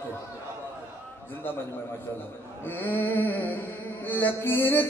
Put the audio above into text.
जिंदा मजमा माशाअल्लाह। लकीर।